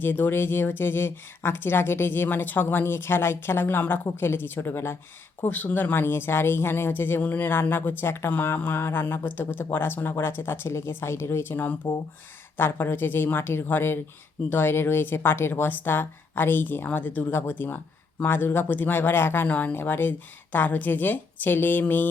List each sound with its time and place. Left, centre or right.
0.0 s speech: left